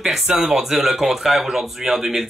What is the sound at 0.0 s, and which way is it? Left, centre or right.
Speech, centre.